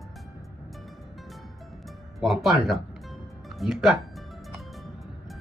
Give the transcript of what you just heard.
往饭上一盖。